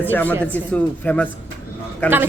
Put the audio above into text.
আমাদের কিছু ফেমাস।